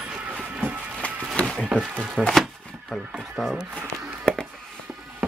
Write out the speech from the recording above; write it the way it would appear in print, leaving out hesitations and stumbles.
Estas cosas a los costados.